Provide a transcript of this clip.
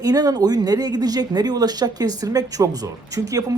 İnanın oyun nereye gidecek, nereye ulaşacak kestirmek çok zor. Çünkü yapım